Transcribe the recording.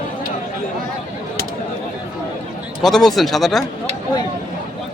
কত বলছেন সাদাটা?